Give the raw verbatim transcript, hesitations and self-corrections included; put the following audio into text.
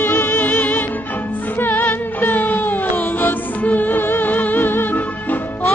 Sen de olasın.